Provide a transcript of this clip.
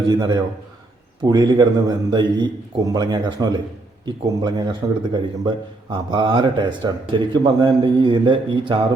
രുചിന്നറിയോ? പുളിയിൽ കിടന്ന് വെന്ത ഈ കുമ്പളങ്ങ കഷ്ണമല്ലേ, ഈ കുമ്പളങ്ങ കഷ്ണം എടുത്ത് കഴിക്കുമ്പോൾ അപാര ടേസ്റ്റാണ്. ശരിക്കും പറഞ്ഞിട്ടുണ്ടെങ്കിൽ ഇതിന്റെ ഈ ചാറ്.